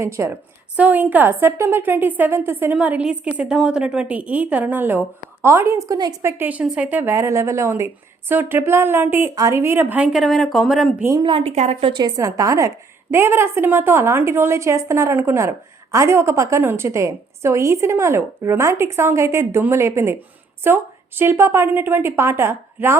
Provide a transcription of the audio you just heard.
పెంచారు. సో ఇంకా September 27 cinema రిలీజ్కి సిద్ధమవుతున్నటువంటి ఈ తరుణంలో ఆడియన్స్కున్న ఎక్స్పెక్టేషన్స్ అయితే వేరే లెవెల్లో ఉంది. సో RRR లాంటి అరివీర భయంకరమైన కొమరం భీమ్ లాంటి క్యారెక్టర్ చేసిన తారక్ దేవరా సినిమాతో అలాంటి రోలే చేస్తున్నారు అనుకున్నారు. అది ఒక పక్కన ఉంచితే, సో ఈ సినిమాలో రొమాంటిక్ సాంగ్ అయితే దుమ్ము లేపింది. సో శిల్ప పాడినటువంటి పాట రామ్.